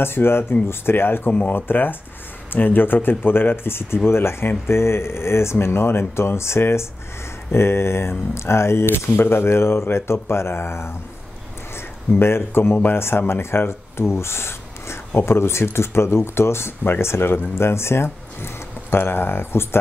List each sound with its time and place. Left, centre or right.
0.0 s speech: left
12.1 s speech: left